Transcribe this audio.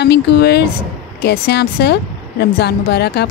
Viewers, कैसे हैं आप सब? रमज़ान मुबारक आप।